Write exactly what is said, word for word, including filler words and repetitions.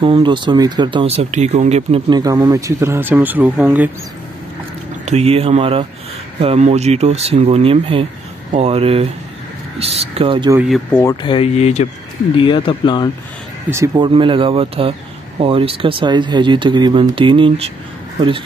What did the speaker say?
दोस्तों, उम्मीद करता हूँ सब ठीक होंगे, अपने अपने कामों में अच्छी तरह से मसरूफ़ होंगे। तो ये हमारा मोजिटो सिंगोनियम है और इसका जो ये पोर्ट है, ये जब लिया था प्लांट इसी पोर्ट में लगा हुआ था और इसका साइज़ है जी तकरीबन तीन इंच और इस।